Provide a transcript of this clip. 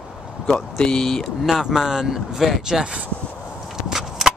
Got the Navman VHF.